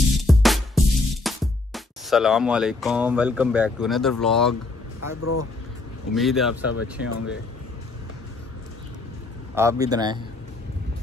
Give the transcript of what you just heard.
अस्सलामुअलैकुम, welcome back to another vlog. Hi bro, उम्मीद है आप सब अच्छे होंगे। आप भी इधर आए।